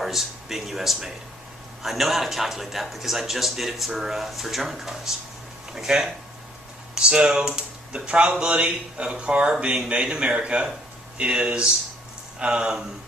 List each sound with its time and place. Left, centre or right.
0.0 s a man's voice: centre